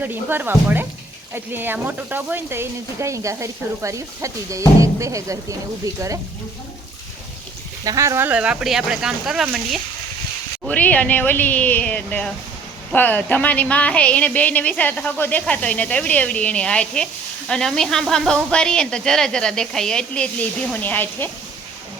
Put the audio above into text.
ઘડી ભરવા પડે. એટલે આ મોટું ટબ હોય ને તો એનાથી ગાઈ ગા હરખી રૂપારી થતી જાય. એને એક બે ગરતી એને ઊભી કરે. એટલે સારું, હાલો, હવે આપણે કામ કરવા માંડીએ. પૂરી અને ઓલી ધમાની માં હે, એને બેયને વિચાર તો હગો દેખાતો હોય ને તો એવડી એવડી એની હાથ છે અને અમે હાંભા હાંભા ઊભા રહીએ ને તો જરા જરા દેખાય, એટલી એટલી ભીહોની હાથ છે.